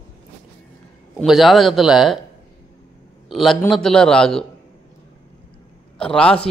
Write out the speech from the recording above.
உங்கள் ஜாதகத்தில் லக்னத்தில் ராகு, ராசி.